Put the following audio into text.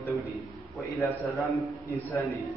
دولي وإلى سلام إنساني.